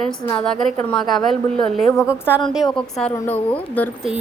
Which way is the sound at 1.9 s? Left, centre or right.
Centre.